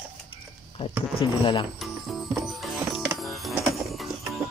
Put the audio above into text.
Kahit kutsilyo na lang.